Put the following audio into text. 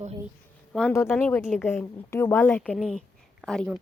વાંધો તો નહીં, એટલી કઈ ટ્યુબ હાલે કે નહીં આ રહ્યું.